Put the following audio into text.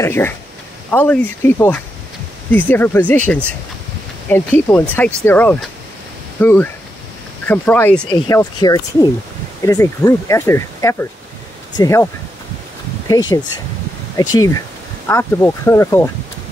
Manager. All of these people, these different positions and people and types thereof who comprise a healthcare team. It is a group effort to help patients achieve optimal clinical